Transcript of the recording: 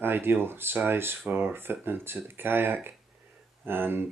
Ideal size for fitting into the kayak, and